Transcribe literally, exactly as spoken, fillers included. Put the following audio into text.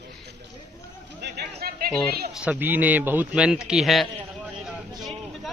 और सभी ने बहुत मेहनत की है।